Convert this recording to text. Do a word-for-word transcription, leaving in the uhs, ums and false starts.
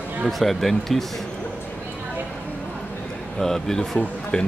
Looks like a dentist. Uh, beautiful dentist.